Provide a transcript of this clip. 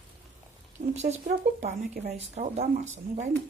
Não precisa se preocupar, né, que vai escaldar a massa, não vai não.